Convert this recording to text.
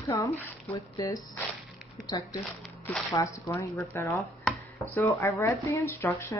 Come with this protective piece of plastic on it. You rip that off. So I read the instructions.